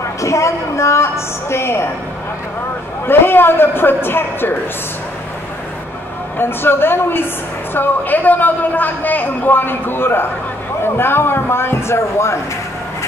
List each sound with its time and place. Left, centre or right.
0.2 s a woman's voice: left
3.1 s a man's voice: left
6.3 s a man's voice: left